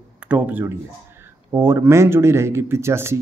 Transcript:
Top जोड़ी है। और मेन जोड़ी रहेगी 85।